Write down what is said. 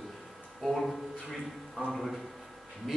All 300